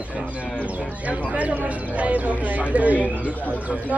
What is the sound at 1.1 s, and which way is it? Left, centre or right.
Speech, right.